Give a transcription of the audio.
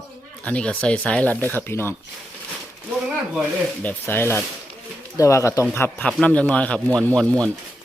อันนี้ก็ใส่สายรัดเด้อครับพี่น้อง ลงงานบ่อยเลย แบบสายรัด แต่ว่าก็ต้องพับพับน้ำจักหน่อยครับม้วนม้วนม้วน